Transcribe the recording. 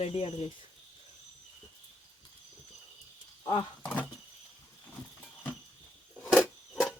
റെഡിയാണ് ഗൈസ്. ആ.